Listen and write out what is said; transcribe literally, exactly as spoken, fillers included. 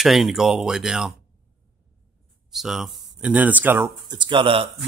Chain to go all the way down. So, and then it's got a, it's got a